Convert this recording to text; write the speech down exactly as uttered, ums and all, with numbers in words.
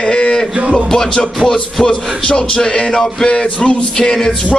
Head, a bunch of puss, puss, chocha in our beds, loose cannons.